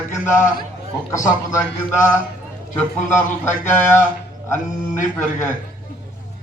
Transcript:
తగ్గిందా? కుక్క సబ్బు తగ్గిందా? చెప్పుల ధరలు తగ్గాయా? అన్నీ పెరిగాయి.